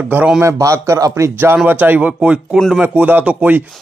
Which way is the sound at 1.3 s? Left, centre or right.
Right.